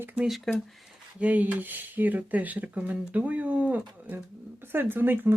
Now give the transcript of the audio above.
Книжка. Я її щиро теж рекомендую. Дзвонить в